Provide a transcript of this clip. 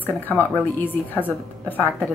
It's going to come out really easy because of the fact that